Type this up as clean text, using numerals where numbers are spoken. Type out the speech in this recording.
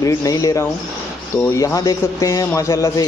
Breed नहीं ले रहा हूँ। तो यहाँ देख सकते हैं माशाल्लाह से।